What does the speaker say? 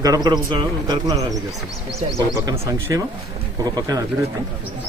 గడప గడప తరపున అలాగే చేస్తాం. ఒక పక్కన సంక్షేమం, ఒక పక్కన అభివృద్ధి.